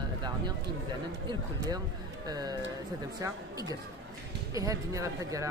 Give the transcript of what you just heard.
daɣen i yimdanen irkelli tadawsa igerrzen. Ihi ad d-iniɣ ar taggara.